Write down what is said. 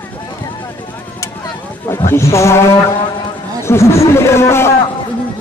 अच्छी शॉट। सुशील।